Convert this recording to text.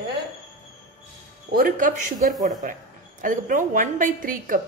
1 cup sugar போட போகிறேன். அதுக்கப்புறம் 1/3 கப்.